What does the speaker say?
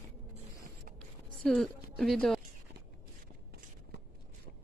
Все відео.